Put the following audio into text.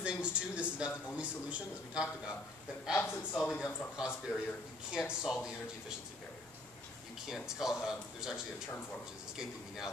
Things too, this is not the only solution, as we talked about, but absent solving the upfront cost barrier, you can't solve the energy efficiency barrier. You can't, it's called, there's actually a term for it, which is escaping me now.